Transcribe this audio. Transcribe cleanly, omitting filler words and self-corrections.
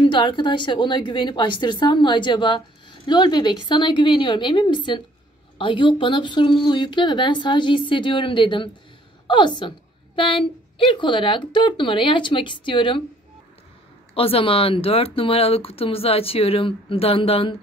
Şimdi arkadaşlar ona güvenip açtırsam mı acaba? Lol bebek, sana güveniyorum, emin misin? Ay yok, bana bu sorumluluğu yükleme, ben sadece hissediyorum dedim. Olsun. Ben ilk olarak 4 numarayı açmak istiyorum. O zaman 4 numaralı kutumuzu açıyorum. Dandan.